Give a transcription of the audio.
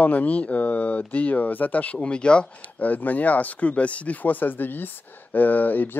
On a mis des attaches Omega de manière à ce que si des fois ça se dévisse, eh bien.